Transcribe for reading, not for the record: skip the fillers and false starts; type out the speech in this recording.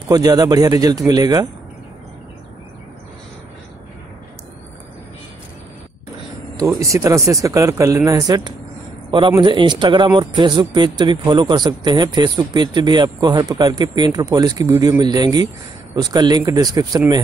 आपको ज़्यादा बढ़िया रिजल्ट मिलेगा। तो इसी तरह से इसका कलर कर लेना है सेट। और आप मुझे इंस्टाग्राम और फेसबुक पेज पे भी फॉलो कर सकते हैं। फेसबुक पेज पे भी आपको हर प्रकार के पेंट और पॉलिश की वीडियो मिल जाएंगी, उसका लिंक डिस्क्रिप्शन में है।